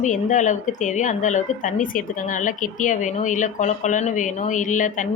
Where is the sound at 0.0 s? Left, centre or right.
Left.